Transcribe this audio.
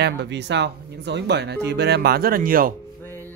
Em bởi vì sao? Những dòng X7 này thì bên em bán rất là nhiều.